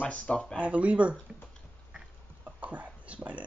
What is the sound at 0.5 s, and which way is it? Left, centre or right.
Speech, right.